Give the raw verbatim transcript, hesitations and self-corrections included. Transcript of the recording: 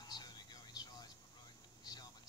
Turn and go, he tries, but Rohit Sharma.